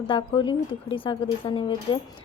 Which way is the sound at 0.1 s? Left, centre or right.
Centre.